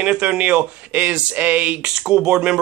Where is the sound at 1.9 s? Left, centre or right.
Centre.